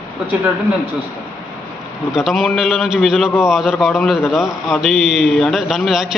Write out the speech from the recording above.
వచ్చేటట్టు నేను చూస్తాను. ఇప్పుడు గత 3 నెలల నుంచి విధులకు హాజరు కావడం లేదు కదా, అది అంటే దాని మీద యాక్షన్.